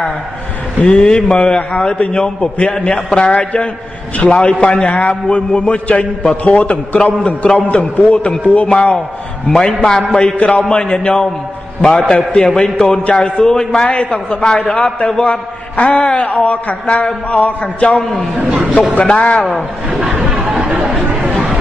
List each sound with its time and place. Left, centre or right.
0.8 s a man's voice: centre
10.3 s a man's voice: left
10.7 s a man's voice: centre
12.1 s a man's voice: left
19.5 s speech: centre
20.2 s chatter: centre